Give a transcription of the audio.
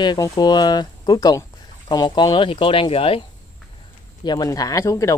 Con cua cuối cùng, còn một con nữa thì cô đang gửi. Giờ mình thả xuống cái đồ.